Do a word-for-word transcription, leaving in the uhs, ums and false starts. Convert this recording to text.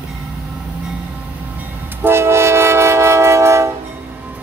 (no speech)